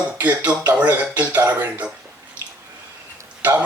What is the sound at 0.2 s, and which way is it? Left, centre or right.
Speech, right.